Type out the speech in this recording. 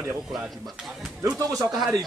Nĩ egũkũrathima. Rĩu tũgũcoka harĩa.